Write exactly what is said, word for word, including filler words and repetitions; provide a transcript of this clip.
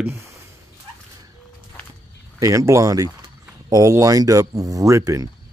And Blondie, all lined up, ripping.